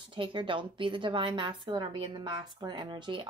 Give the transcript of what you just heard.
Taker. Don't be the divine masculine or be in the masculine energy.